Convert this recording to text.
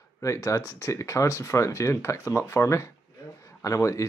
Right, Dad, take the cards in front of you and pick them up for me. Yeah. And I want you